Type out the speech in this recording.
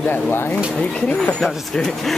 That line? Are you kidding me? No, I'm just kidding.